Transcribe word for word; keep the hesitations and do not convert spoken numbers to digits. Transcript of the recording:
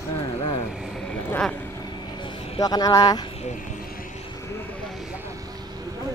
Nah, lah. Nah, doakan Allah.